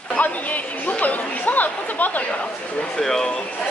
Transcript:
아니, 얘 이 오빠 요즘 이상한 컨셉 맞아요. 안녕하세요.